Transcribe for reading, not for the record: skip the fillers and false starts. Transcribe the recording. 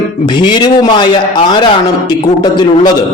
ഭീരുവുമായ ആരാണ് ഇക്കൂട്ടത്തിലുള്ളത്?